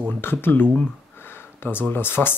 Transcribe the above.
Ein Drittel Lumen. Da soll das fast